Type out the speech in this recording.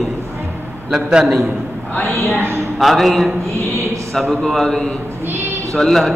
लगता नहीं है। आ गई हैं, सबको आ गई हैं। सो अल्लाह।